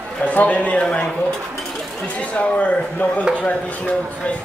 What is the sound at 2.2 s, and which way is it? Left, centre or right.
Speech, left.